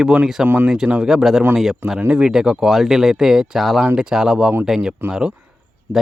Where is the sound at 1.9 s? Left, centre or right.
Right.